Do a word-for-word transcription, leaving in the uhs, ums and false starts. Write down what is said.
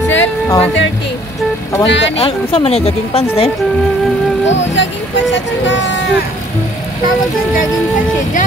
Sir, Oh. one thirty. Awan, ah, unsa man ni jogging pants ni? Oo, jogging pants at saka tawag yan jogging pants eh.